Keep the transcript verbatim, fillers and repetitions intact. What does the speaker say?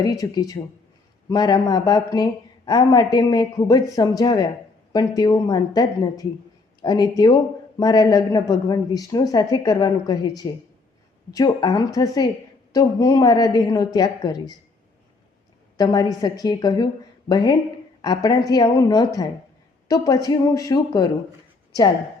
કરી ચૂકી છું. મારા મા બાપને આ માટે મેં ખૂબ જ સમજાવ્યા, પણ તેઓ માનતા જ નથી અને તેઓ મારા લગ્ન ભગવાન વિષ્ણુ સાથે કરવાનું કહે છે. જો આમ થશે તો હું મારા દેહનો ત્યાગ કરીશ. તમારી સખીએ કહ્યું, બહેન, આપણાથી આવું ન થાય. તો પછી હું શું કરું? ચાલ.